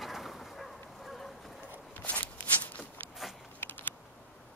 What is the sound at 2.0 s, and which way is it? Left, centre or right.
Shuffling cards, left.